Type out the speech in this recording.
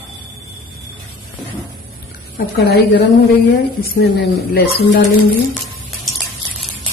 अब कढ़ाई गर्म हो गई है, इसमें मैं लहसुन डालूंगी।